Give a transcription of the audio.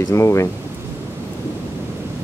He's moving.